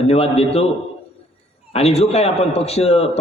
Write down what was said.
धन्यवाद देतो. आणि जो काय आपण पक्ष.